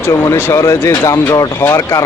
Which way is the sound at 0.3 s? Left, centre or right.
Left.